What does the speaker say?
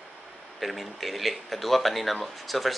Permente dili kaduha pa ni namo. So first.